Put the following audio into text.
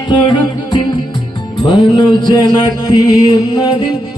തൊഴുത്തിൽ മനുജന തീർന്നതിൽ.